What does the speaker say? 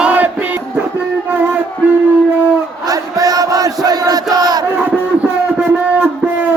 যদি না হয় প্রিয়, আসবে আবার স্বৈরাচার। আবু সাইদ মুগ্ধ।